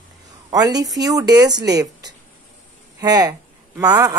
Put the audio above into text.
Only few days left. হ্যাঁ মা।